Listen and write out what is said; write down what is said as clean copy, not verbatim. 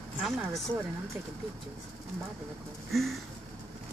I'm not recording. I'm taking pictures. I'm about to record.